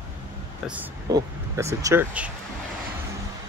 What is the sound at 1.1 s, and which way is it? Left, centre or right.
Speech, centre.